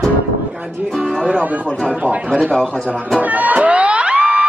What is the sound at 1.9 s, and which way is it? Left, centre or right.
Speech, right.